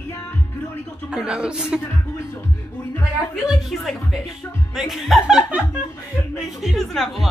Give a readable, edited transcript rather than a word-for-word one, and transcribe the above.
Who knows? Like, I feel like he's like a fish. Like he doesn't have a lot.